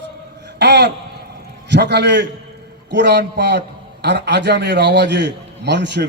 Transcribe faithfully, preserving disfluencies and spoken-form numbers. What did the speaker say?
আর সকালে কোরআন পাঠ আর আজানের আওয়াজে মানুষের।